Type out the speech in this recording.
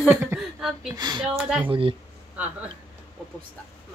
ハッピーちょうだい。あ、落とした。